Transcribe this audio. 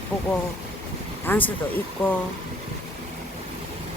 보고 단수도 있고.